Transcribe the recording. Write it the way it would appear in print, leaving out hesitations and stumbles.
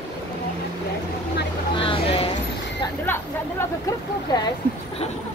Oke. Gak ndelok gegerku, guys.